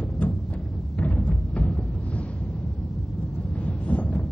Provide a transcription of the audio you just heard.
(no speech)